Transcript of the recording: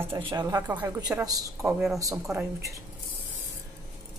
Insha Allah halkan waxaa igu jira koob yaroo sonkor ayuu jira.